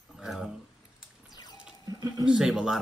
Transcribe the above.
Save a lot.